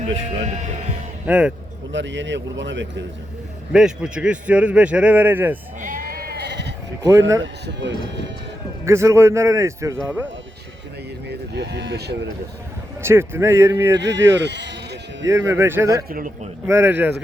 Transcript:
15 kilo ancak gelir. Evet. Bunları yeniye kurbana bekleteceğim. 5,5 istiyoruz. 5'ere vereceğiz. Koyunlar- Kısır koyun. Kısır koyunlara ne istiyoruz abi? Abi çiftine 27 diyor, 25'e vereceğiz. Çiftine 27 diyoruz. 25'e de kiloluk koyun. vereceğiz.